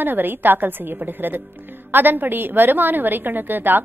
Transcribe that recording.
வரி தாக்கல் செய்யப்படுகிறது. அதன்படி வருமான வரி கணக்கு தாக்கல்.